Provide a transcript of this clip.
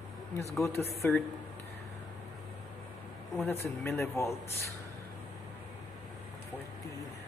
Let's go to third. Oh, that's in millivolts. 14.